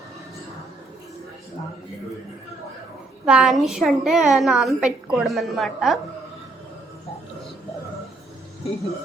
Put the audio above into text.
Vanish అంటే నానబెట్టుకోవడం అనమాట.